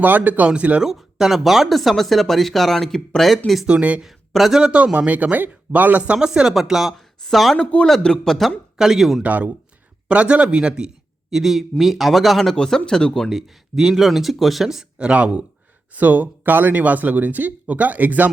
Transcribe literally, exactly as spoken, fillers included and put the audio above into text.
Ward councillor తన ward సమస్యల పరిష్కారానికి ప్రయత్నిస్తూనే ప్రజలతో మమేకమై వాళ్ళ సమస్యల పట్ల సానుకూల దృక్పథం కలిగి ఉంటారు. ప్రజల వినతి, ఇది మీ అవగాహన కోసం చదువుకోండి, దీంట్లో నుంచి క్వశ్చన్స్ రావు. సో కాలనీ వాసుల గురించి ఒక ఎగ్జాంపుల్.